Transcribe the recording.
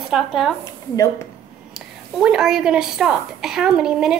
Stop now? Nope. When are you going to stop? How many minutes?